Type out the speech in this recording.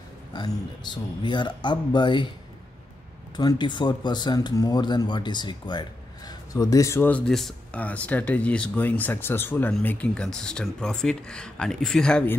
And so we are up by 24% more than what is required. So this shows this strategy is going successful and making consistent profit. And if you have